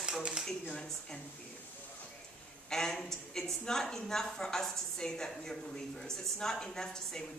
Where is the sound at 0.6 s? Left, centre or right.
Centre.